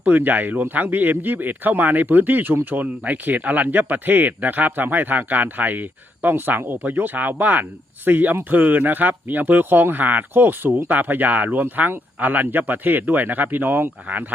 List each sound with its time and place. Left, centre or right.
0.2 s speech: right